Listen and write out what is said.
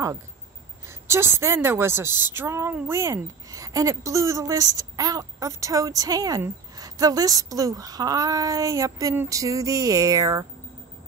Just then there was a strong wind, and it blew the list out of Toad's hand. The list blew high up into the air.